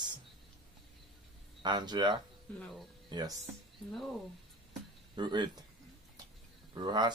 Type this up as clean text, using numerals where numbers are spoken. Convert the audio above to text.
Andrea? No. Yes. No. Wait. Rojas.